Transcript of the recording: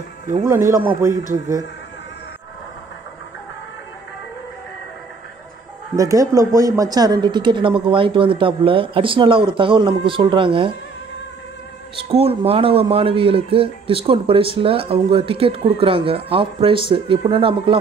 எவ்வளோ நீளமாக போய்கிட்டு இருக்கு. இந்த கேப்பில் போய் மச்சான் 2 டிக்கெட் நமக்கு வாங்கிட்டு வந்துட்டாப்புல. அடிஷ்னலாக ஒரு தகவல் நமக்கு சொல்கிறாங்க. ஸ்கூல் மாணவ மாணவிகளுக்கு டிஸ்கவுண்ட் ப்ரைஸில் அவங்க டிக்கெட் கொடுக்குறாங்க. ஆஃப் ப்ரைஸ் எப்படின்னா நமக்கெல்லாம்.